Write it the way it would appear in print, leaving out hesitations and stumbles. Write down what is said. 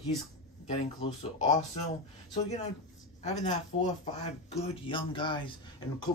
He's getting closer also. So, you know, having that 4 or 5 good young guys and